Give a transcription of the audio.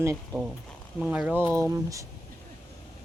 Nito. Mga rooms.